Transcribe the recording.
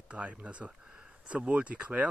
Betreiben. Also sowohl die